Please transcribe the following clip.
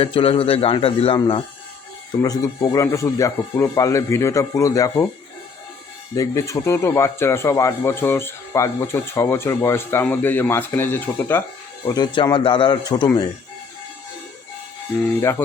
চলে আসবে, তাই গানটা দিলাম না। তোমরা শুধু প্রোগ্রামটা শুধু দেখো, পুরো পারলে ভিডিওটা পুরো দেখো। দেখবে ছোটো ছোটো বাচ্চারা সব 8 বছর, 5 বছর, 6 বছর বয়স। তার মধ্যে যে মাঝখানে যে ছোটোটা, ওটা হচ্ছে আমার দাদার ছোটো মেয়ে। দেখো।